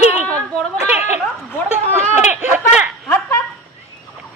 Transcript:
বড় বড় কথা, বড় বড় কথা। হাত পা, হাত পা।